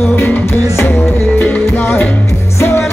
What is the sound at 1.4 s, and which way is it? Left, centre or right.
Music, left.